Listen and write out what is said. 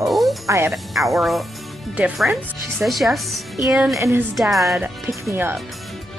I have an hour difference. She says yes. Ian and his dad pick me up.